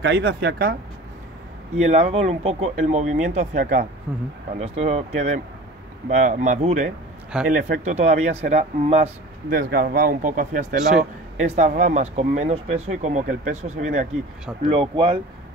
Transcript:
Caída hacia acá y el árbol un poco el movimiento hacia acá. Cuando esto quede madure, el efecto todavía será más desgarbado un poco hacia este lado, estas ramas con menos peso y como que el peso se viene aquí, lo cual